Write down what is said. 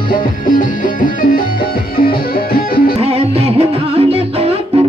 है मेहमान।